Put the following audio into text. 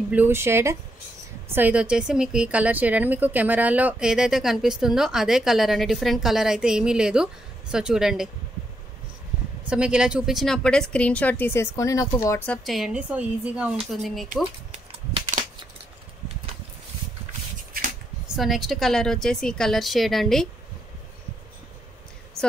Blue shade. So ఇది వచ్చేసి మీకు ఈ కలర్ షేడ్ అండి. మీకు కెమెరాలో ఏదైతే కనిపిస్తుందో అదే కలర్ అండి, డిఫరెంట్ కలర్ అయితే ఏమీ లేదు. సో చూడండి. సో మీకు ఇలా చూపించినప్పుడే స్క్రీన్ షాట్ తీసేసుకొని నాకు వాట్సాప్ చేయండి. సో ఈజీగా ఉంటుంది మీకు. So next colour వచ్చేసి ఈ కలర్ షేడ్ అండి. సో